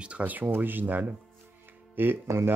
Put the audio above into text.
Illustration originale. Et on a